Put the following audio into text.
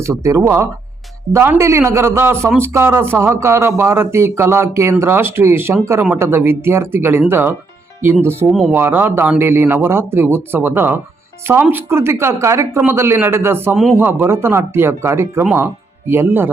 ಸುತ್ತಿರುವ ದಾಂಡೇಲಿ ನಗರದ ಸಂಸ್ಕಾರ ಸಹಕಾರ ಭಾರತಿ ಕಲಾ ಕೇಂದ್ರ ಶ್ರೀ ಶಂಕರ ಮಠದ ವಿದ್ಯಾರ್ಥಿಗಳಿಂದ ಇಂದು ಸೋಮವಾರ ದಾಂಡೇಲಿ ನವರಾತ್ರಿ ಉತ್ಸವದ ಸಾಂಸ್ಕೃತಿಕ ಕಾರ್ಯಕ್ರಮದಲ್ಲಿ ನಡೆದ ಸಮೂಹ ಭರತನಾಟ್ಯ ಕಾರ್ಯಕ್ರಮ ಎಲ್ಲರ.